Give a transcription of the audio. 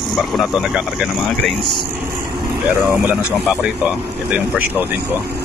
Barko na to nagkakarga ng mga grains. Pero mula nang sumampa ko rito, ito yung first loading ko.